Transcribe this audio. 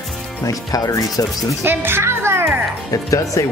Nice powdery substance. And powder! It does say